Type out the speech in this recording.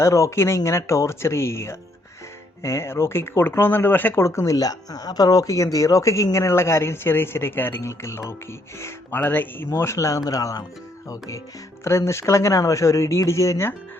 റോക്കിനെ ഇങ്ങനെ ടോർച്ചർ ചെയ്യുക. റോക്കിക്ക് കൊടുക്കണമെന്നുണ്ട്, പക്ഷേ കൊടുക്കുന്നില്ല. അപ്പോൾ റോക്കിക്ക് എന്ത് ചെയ്യും? റോക്കിക്ക് ഇങ്ങനെയുള്ള കാര്യങ്ങൾ, ചെറിയ ചെറിയ കാര്യങ്ങൾക്ക് റോക്കി വളരെ ഇമോഷണൽ ആകുന്ന ഒരാളാണ്. ഓക്കെ, അത്രയും നിഷ്കളങ്കനാണ്. പക്ഷേ ഒരു ഇടി ഇടിച്ചു കഴിഞ്ഞാൽ